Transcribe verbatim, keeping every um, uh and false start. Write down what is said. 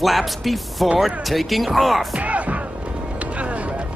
Flaps before taking off.